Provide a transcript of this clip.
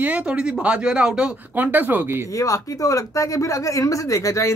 ये थोड़ी सी बात जो है ना out of context हो गई है। ये वाकई तो लगता है कि फिर अगर इनमें से देखा जाए।